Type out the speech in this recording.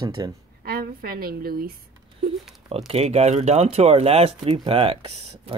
Washington. I have a friend named Luis. Okay, guys, we're down to our last three packs.